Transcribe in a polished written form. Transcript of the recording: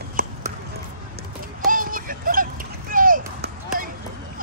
Oh, look at that! No! Wait!